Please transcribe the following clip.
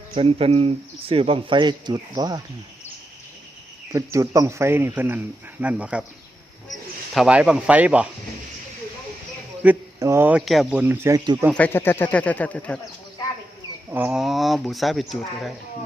เพิ่นซื้อบั้งไฟจุดบ่ เพิ่นจุดบั้งไฟนี่เพิ่นนั่นบ่ครับ ถวายบั้งไฟบ่ คืออ๋อแก้บนเสียงจุดบั้งไฟแท้ๆๆๆๆๆอ๋อบูชาไปจุดก็ได้